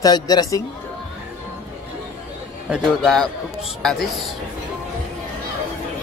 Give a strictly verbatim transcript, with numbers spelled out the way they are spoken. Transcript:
Dressing. I do that. Oops, that is.